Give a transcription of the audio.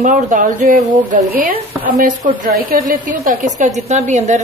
और दाल जो है वो गल गए हैं। अब मैं इसको ड्राई कर लेती हूँ ताकि इसका जितना भी अंदर।